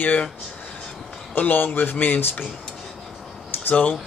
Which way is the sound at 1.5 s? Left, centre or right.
Left.